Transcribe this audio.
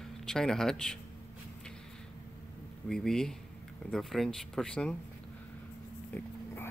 China hutch. Oui, oui, the French person.